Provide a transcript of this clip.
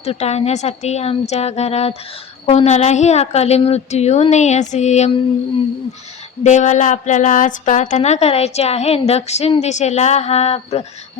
टाळण्यासाठी आमच्या घरात कोणालाही अकाली मृत्यू येऊ नये असे देवाला आपल्याला आज प्रार्थना करायची आहे. दक्षिण दिशेला हा.